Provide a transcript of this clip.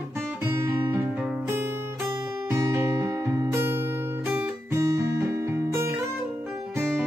(no speech)